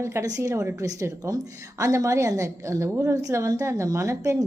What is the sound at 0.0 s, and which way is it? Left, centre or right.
A woman's voice, right.